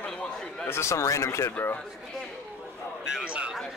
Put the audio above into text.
This is some random kid, bro. Hey, what's up?